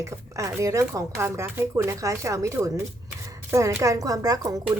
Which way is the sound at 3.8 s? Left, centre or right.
Right.